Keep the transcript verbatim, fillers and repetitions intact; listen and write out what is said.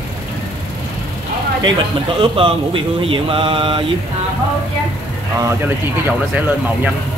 Cái vịt mình có ướp uh, ngũ vị hương hay gì không uh, gì? Ờ, cho nên chi cái dầu nó sẽ lên màu nhanh.